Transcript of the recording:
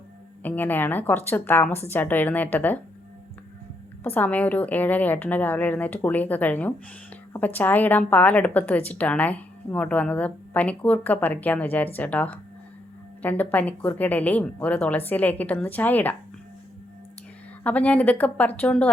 ഇങ്ങനെയാണ്. കുറച്ച് താമസിച്ചാട്ടോ എഴുന്നേറ്റത്. അപ്പോൾ സമയം ഒരു 7:30 ആയിട്ടുണ്ട്. രാവിലെ എഴുന്നേറ്റ് കുളിയൊക്കെ കഴിഞ്ഞു. അപ്പോൾ ചായ ഇടാൻ പാലടുപ്പത്ത് വെച്ചിട്ടാണേ ഇങ്ങോട്ട് വന്നത്. പനിക്കൂർക്ക പറിക്കാമെന്ന് വിചാരിച്ചേട്ടോ. രണ്ട് പനിക്കൂർക്കയുടെ ഇലയും ഒരു തുളസിയിലൊക്കെ ഇട്ടൊന്ന് ചായ ഇടാം. അപ്പം ഞാൻ ഇതൊക്കെ പറിച്ചുകൊണ്ട്.